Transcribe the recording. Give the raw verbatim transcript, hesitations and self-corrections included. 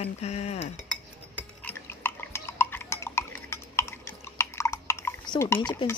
กันค่ะ สูตรนี้จะเป็น